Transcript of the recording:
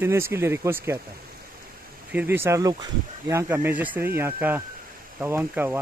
के लिए रिक्वेस्ट किया था, फिर भी सर लोग यहाँ का मजिस्ट्रेट, यहाँ का तवांग का।